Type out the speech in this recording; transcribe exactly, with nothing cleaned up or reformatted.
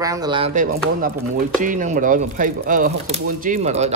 ប្រាំដុល្លារទេបងប្អូន ដប់ប្រាំមួយ G និងមួយរយម្ភៃ អឺ ហុកសិបបួន G។